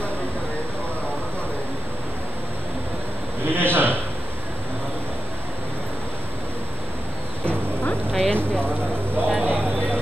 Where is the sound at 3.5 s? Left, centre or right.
Right.